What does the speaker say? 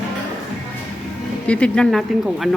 Titignan natin kung ano.